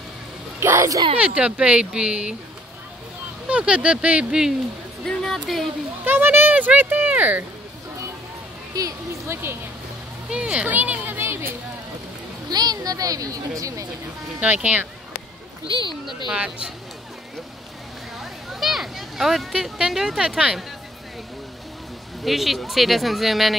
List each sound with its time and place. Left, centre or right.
0.6 s speech: right
1.2 s speech: centre
3.4 s speech: centre
5.0 s speech: centre
6.0 s a child's voice: right
9.3 s speech: right
10.3 s speech: centre; by 11.5 s right
12.4 s speech: right
14.4 s speech: centre
15.6 s speech: left
16.3 s speech: centre
18.2 s speech: centre
22.2 s speech: centre